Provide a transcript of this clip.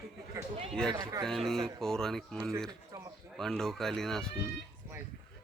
या ठिकाणी पौराणिक मंदिर पांडवकालीन असून.